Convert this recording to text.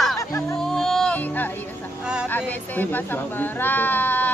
U. Ah, iya, ABC Pasang Bara.